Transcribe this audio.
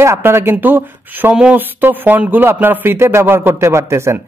আপনারা কিন্তু সমস্ত ফন্টগুলো আপনারা ফ্রিতে ব্যবহার করতে পারতেছেন।